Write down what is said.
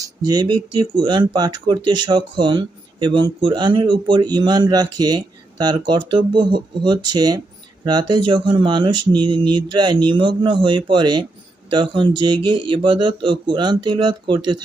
যে ব্যক্তি কুরআন পাঠ করতে সক্ষম এবং কুরআনের উপর ঈমান রাখে তার কর্তব্য হচ্ছে রাতে যখন মানুষ নিদ্রায় নিমগ্ন হয়ে পড়ে তখন জেগে ইবাদত ও কুরআন তেলাওয়াত করতে।